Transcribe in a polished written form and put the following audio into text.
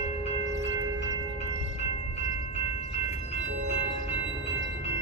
(no speech)